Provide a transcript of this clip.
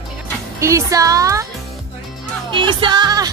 Isa! Isa!